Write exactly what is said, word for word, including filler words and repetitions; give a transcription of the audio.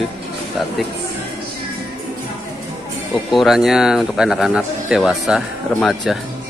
Batik. Ukurannya untuk anak-anak dewasa, remaja.